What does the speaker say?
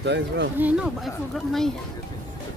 Day as well. I know, but I forgot my.